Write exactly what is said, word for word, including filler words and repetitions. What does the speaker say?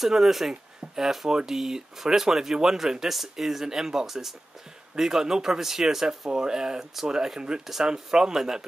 Another thing, uh, for the for this one, if you're wondering, this is an M-Box. It's really got no purpose here except for uh, so that I can route the sound from my MacBook.